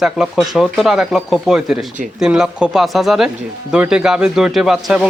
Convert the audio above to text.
1,70,000 আর 1,35,000, 3,05,000-এ দুইটি গাভী, দুইটি বাচ্চা এবং।